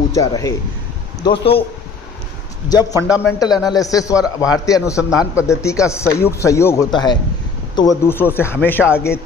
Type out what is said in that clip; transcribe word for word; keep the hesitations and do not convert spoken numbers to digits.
ऊंचा रहे। दोस्तों, जब फंडामेंटल एनालिसिस और भारतीय अनुसंधान पद्धति का संयुक्त सहयोग होता है तो वह दूसरों से हमेशा आगे।